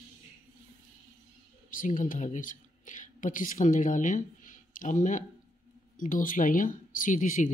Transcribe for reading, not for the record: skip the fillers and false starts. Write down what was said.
Single धागे से 25 फंदे डाले हैं। अब मैं 2 सिलाइयाँ सीधी सीधी।